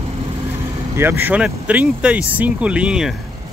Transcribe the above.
E a bichona é 35 linhas.